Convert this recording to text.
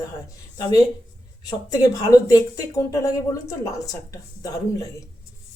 হয়। তবে সবথেকে ভালো দেখতে কোনটা লাগে বলুন তো? লাল শাকটা দারুণ লাগে।